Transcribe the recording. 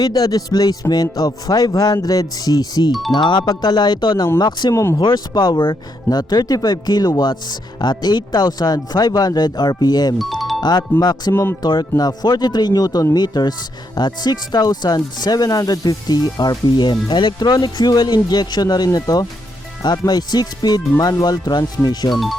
With a displacement of 500 cc. Nakakapagtala ito ng maximum horsepower na 35 kilowatts at 8,500 RPM at maximum torque na 43 Nm at 6,750 RPM. Electronic fuel injection na rin ito at may 6-speed manual transmission.